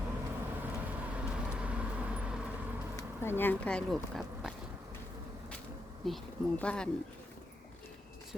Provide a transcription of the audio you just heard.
พายางถ่ายรูปกลับไป นี่หมู่บ้าน